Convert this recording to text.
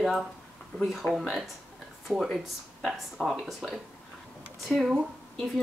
It up, rehome it for its best, obviously. Two, if you